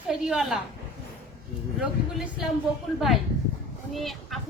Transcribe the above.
ফেরিওয়ালা রকিবুল ইসলাম বকুল ভাই, উনি।